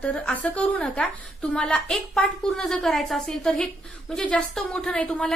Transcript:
तर असं करू नका. तुम्हाला एक पाठ पूर्ण जर करायचा असेल तर हे म्हणजे जास्त मोठं नाही, तुम्हाला.